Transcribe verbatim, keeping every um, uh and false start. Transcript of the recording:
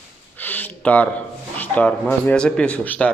Штар, штар, я записываю, штар.